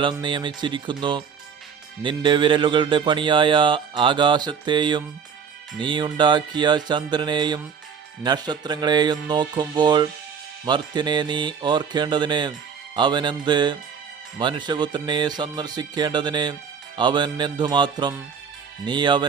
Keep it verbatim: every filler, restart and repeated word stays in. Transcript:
നിയമിച്ചിരിക്കുന്നു. നിന്റെ വിരലുകളുടെ പണിയായ ആകാശത്തെയും നീയുണ്ടാക്കിയ ചന്ദ്രനെയും നക്ഷത്രങ്ങളെയും നോക്കുമ്പോൾ മർത്യനെ നീ ഓർക്കേണ്ടതിന് അവനെന്ത്? മനുഷ്യപുത്രനെ സന്ദർശിക്കേണ്ടതിന് അവൻ എന്തുമാത്രം? നീ അവൻ.